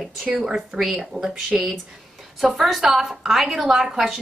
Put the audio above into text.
Like 2 or 3 lip shades. So first off, I get a lot of questions.